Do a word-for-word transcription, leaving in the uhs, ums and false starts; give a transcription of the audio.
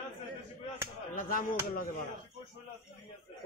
এলা জামু ওকে লগে বাড়া।